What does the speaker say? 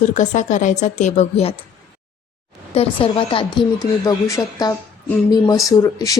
कसा करायचा ते बघूयात. तर सर्वात आधी तुम्ही बघू शकता, मी मसूर.